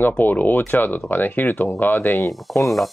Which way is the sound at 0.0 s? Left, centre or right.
Left.